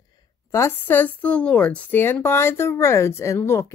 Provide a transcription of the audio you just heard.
Thus says the Lord, stand by the roads and look